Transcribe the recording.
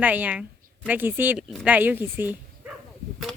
ได้หยัง ได้ขี้ซี่ ได้อยู่ขี้ซี่